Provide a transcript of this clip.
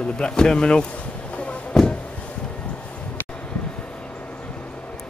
The black terminal.